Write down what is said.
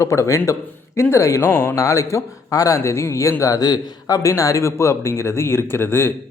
புறப்பட வேண்டும். இந்த ரயிலும் நாளைக்கும் 6ஆம் தேதியும் இயங்காது அப்படின்னு அறிவிப்பு அப்படிங்கிறது இருக்கிறது.